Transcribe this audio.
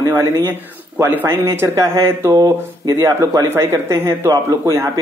वाले नहीं है। क्वालिफाइंग नेचर का है, तो यदि आप लोग क्वालिफाई करते हैं तो आप लोग को यहाँ पे।